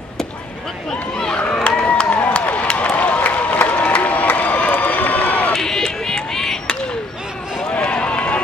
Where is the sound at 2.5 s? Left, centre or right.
Left.